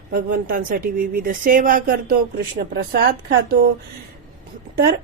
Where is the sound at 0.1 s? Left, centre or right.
Right.